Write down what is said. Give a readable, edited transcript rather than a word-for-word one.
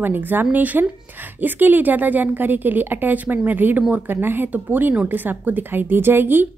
Examination। इसके लिए ज़्यादा जानकारी के लिए अटैचमेंट में रीड मोर करना है तो पूरी नोटिस आपको दिखाई दी जाएगी।